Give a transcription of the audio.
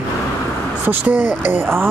そして、